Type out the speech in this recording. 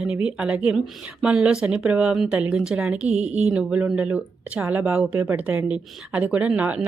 అలాగే మనలో శని ప్రభావం తొలగించడానికి ఈ నువ్వులుండలు చాలా బాగా ఉపయోగపడతాయండి. అది కూడా.